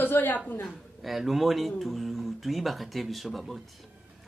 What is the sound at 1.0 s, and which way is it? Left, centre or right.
Speech, centre.